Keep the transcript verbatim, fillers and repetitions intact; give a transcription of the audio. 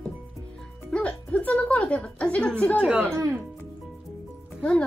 なんか普通のコーラとやっぱ味が違うよね。うん、なんだ。